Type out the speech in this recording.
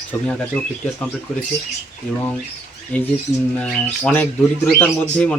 ছবি আঁকাতেও 50 years complete করেছে এবং এই যে অনেক দরিদ্রতার মধ্যেই।